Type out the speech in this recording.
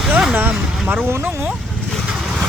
Oh, na, marunong oh.